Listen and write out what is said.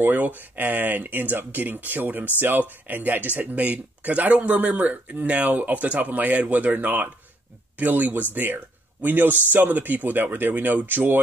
Royal and ends up getting killed himself, and that just had made, because I don't remember now off the top of my head whether or not Billy was there. We know some of the people that were there. We know Joy.